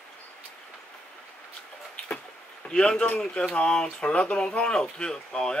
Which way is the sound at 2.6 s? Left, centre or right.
Centre.